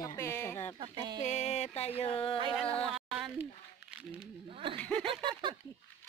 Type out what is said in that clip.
Kape. Masarap. Kape tayo. Ay, ano.